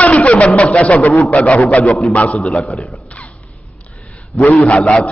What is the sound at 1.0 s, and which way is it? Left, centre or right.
Speech, left.